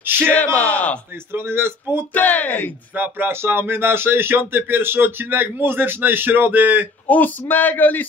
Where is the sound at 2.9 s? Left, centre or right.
Right.